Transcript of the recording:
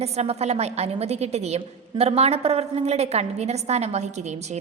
ശ്രമഫലമായി അനുമതി കിട്ടുകയും നിർമ്മാണ പ്രവർത്തനങ്ങളുടെ കൺവീനർ സ്ഥാനം വഹിക്കുകയും ചെയ്തു.